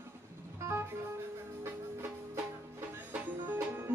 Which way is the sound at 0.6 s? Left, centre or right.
Right.